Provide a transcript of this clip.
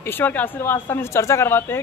ईश्वर के आशीर्वाद से हम इनसे चर्चा करवाते हैं।